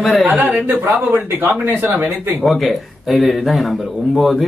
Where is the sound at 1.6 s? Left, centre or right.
Right.